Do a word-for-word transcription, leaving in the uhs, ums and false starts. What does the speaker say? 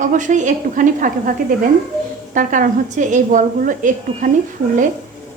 অবশ্যই একটুখানি ফাঁকে ফাঁকে দেবেন, তার কারণ হচ্ছে এই বলগুলো একটুখানি ফুলে।